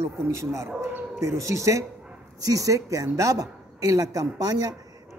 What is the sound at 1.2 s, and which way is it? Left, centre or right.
A man's voice, right.